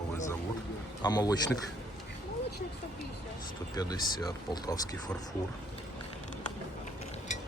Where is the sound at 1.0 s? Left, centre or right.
Centre.